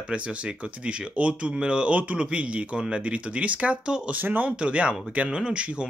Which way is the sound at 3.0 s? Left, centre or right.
Right.